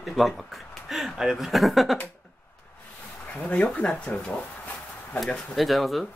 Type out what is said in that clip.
ワンパック。ありがとうございます。体良くなっちゃうぞ。ありがとう。ええんちゃいます？